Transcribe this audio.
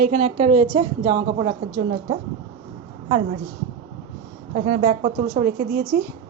এখানে একটা রয়েছে জামা কাপড় রাখার জন্য একটা আলমারি। এখানে ব্যাগপত্রগুলো সব রেখে দিয়েছি।